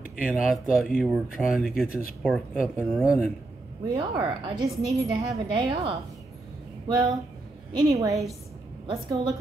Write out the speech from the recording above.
And I thought you were trying to get this park up and running. We are. I just needed to have a day off. Well, anyways, let's go look.